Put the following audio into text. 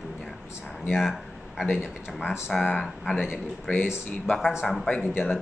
Punya, misalnya adanya kecemasan, adanya depresi, bahkan sampai gejala.